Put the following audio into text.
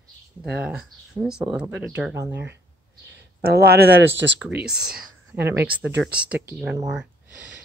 There's a little bit of dirt on there, but a lot of that is just grease, and it makes the dirt stick even more.